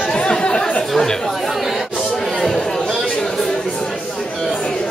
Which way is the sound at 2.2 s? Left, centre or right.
Centre.